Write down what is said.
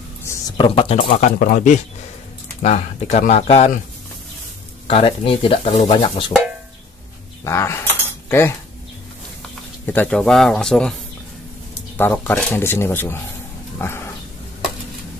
Seperempat sendok makan kurang lebih. Nah, dikarenakan karet ini tidak terlalu banyak bosku. Nah, oke, kita coba langsung taruh karetnya di sini bosku. Nah.